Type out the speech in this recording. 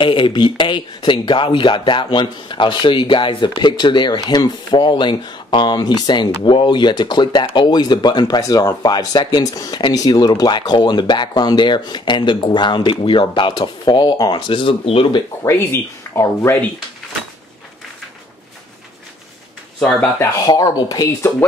AABA. Thank God we got that one. I'll show you guys the picture there of him falling. He's saying, whoa, you have to click that. Always the button presses are on 5 seconds. And you see the little black hole in the background there and the ground that we are about to fall on. So this is a little bit crazy already. Sorry about that horrible paste.